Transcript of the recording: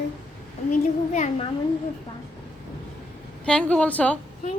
মিলি ফুপি আর মামুনি ফুপা। Thank you বলছো।